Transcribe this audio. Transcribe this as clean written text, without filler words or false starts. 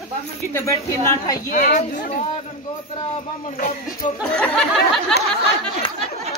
किते बैठी ना खाइए।